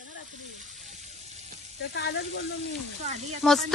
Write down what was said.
ते कालच बोललो मी. मस्त.